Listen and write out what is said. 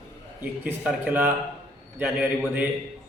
21 तारखेला जानेवारीमध्ये.